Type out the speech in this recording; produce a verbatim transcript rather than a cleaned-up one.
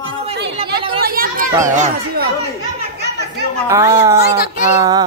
Vaya, va. Ah, ah.